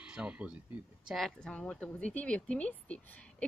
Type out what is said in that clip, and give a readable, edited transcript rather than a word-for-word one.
Siamo positivi. Certo, siamo molto positivi e ottimisti. E